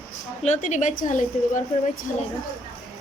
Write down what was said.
লতিরি বাচ্চা হালাইতে বার করে বাচ্চা হালাইব।